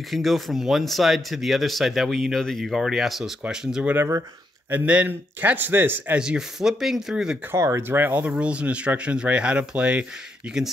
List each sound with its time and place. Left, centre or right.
0.1 s speech: centre
4.6 s speech: centre
6.1 s speech: centre
7.5 s speech: right; by 10.6 s centre